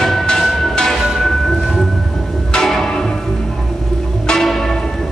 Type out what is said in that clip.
(no speech)